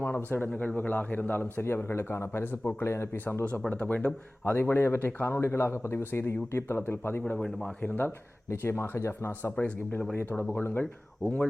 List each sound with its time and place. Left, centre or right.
0.0 s speech: left
1.6 s a man's voice: left
3.7 s speech: left
4.5 s a man's voice: left
7.3 s speech: centre
7.8 s speech: left
8.4 s a man's voice: left
9.6 s speech: left